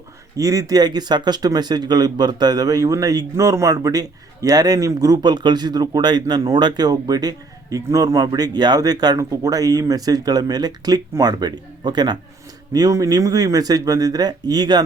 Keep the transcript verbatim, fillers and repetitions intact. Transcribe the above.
ಈ ರೀತಿಯಾಗಿ ಸಾಕಷ್ಟು ಮೆಸೇಜ್ಗಳು ಬರ್ತಾ ಇದ್ದಾವೆ. ಇವನ್ನ ಇಗ್ನೋರ್ ಮಾಡಿಬಿಡಿ. ಯಾರೇ ನಿಮ್ಮ ಗ್ರೂಪಲ್ಲಿ ಕಳಿಸಿದ್ರು ಕೂಡ ಇದನ್ನ ನೋಡೋಕ್ಕೆ ಹೋಗಬೇಡಿ, ಇಗ್ನೋರ್ ಮಾಡಿಬಿಡಿ. ಯಾವುದೇ ಕಾರಣಕ್ಕೂ ಕೂಡ ಈ ಮೆಸೇಜ್ಗಳ ಮೇಲೆ ಕ್ಲಿಕ್ ಮಾಡಬೇಡಿ, ಓಕೆನಾ? ನೀವು ನಿಮಗೂ ಈ ಮೆಸೇಜ್ ಬಂದಿದ್ದರೆ ಈಗ.